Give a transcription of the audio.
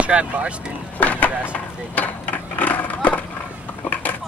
Try bar spin.